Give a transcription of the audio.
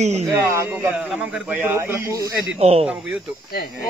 Ya, aku kan. Tamam kari ku grup, aku edit. Oh. Tama ku YouTube.